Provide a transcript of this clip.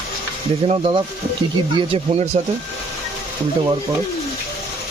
দেখে নাও দাদা, কী কী দিয়েছে ফোনের সাথে, উল্টে বার করো।